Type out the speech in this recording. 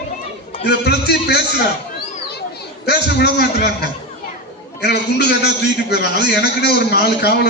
இதை பற்றி பேசுற பேச விட மாட்டுறாங்க. எங்களை குண்டு கட்டா தூக்கிட்டு போயிடுறாங்க. அது எனக்குன்னே ஒரு 4 காவலர்.